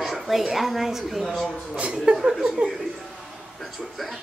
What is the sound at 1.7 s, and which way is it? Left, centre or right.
Speech, right.